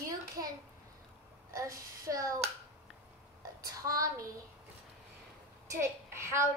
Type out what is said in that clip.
You can show Tommy to how.